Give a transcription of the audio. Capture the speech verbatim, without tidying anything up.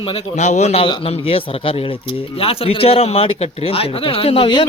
ನಾವು ನಾವು ನಮಗೆ ಸರ್ಕಾರ ಹೇಳೈತಿ, ವಿಚಾರ ಮಾಡಿ ಕಟ್ರಿ ಅಂತ ಹೇಳಿ ಅಷ್ಟೇ. ನಾವು ಏನು.